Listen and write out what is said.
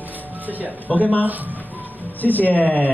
谢谢。 OK 吗？谢谢。